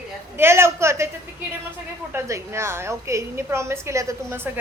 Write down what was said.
दे लवकर, त्याच्यातले किडे मग सगळे पोटात जाईल ना. ओके, हिने प्रॉमिस केले आता तुम्हाला सगळ्या.